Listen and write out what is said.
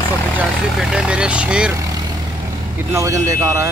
185 बेटे मेरे शेर, कितना वजन लेकर आ रहा है?